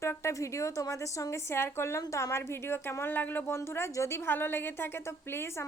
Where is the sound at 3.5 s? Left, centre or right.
Left.